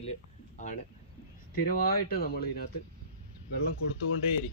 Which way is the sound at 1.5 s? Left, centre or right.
Left.